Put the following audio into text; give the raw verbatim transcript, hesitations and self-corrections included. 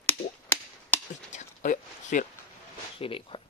我，哎呀，哎呦，碎了，碎了一块。